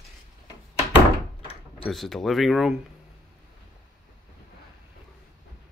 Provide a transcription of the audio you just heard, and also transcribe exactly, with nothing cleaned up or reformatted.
This is the living room.